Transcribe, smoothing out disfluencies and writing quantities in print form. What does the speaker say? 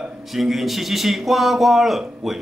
幸运777刮刮乐，为。